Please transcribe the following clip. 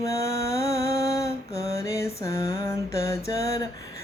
કરે સંત ચરણ.